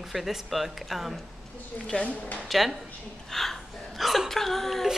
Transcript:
For this book, Jen? Jen? Surprise!